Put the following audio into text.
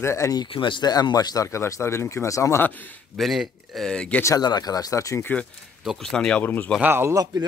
En iyi kümes de en başta arkadaşlar benim kümes ama beni geçerler arkadaşlar. Çünkü 9 tane yavrumuz var. Ha Allah bilir.